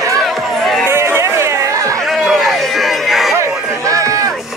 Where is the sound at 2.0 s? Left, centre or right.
Centre.